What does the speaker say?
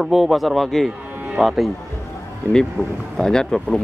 Rebo Pasar Wage Pati. Ini bukanya 24.